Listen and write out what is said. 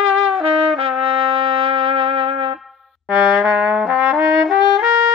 (no speech)